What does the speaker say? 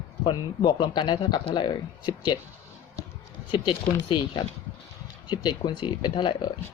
ผลบวกรวมกันได้เท่ากับเท่าไหร่เอ่ย17 17คูณ4ครับ17คูณ4เป็นเท่าไหร่เอ่ย